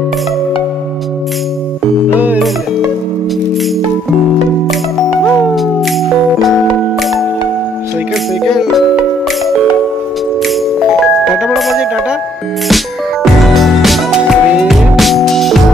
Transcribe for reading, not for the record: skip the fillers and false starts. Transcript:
Cycle cycle Tata ಮಾಡಪ್ಪಾಜಿ, Tata.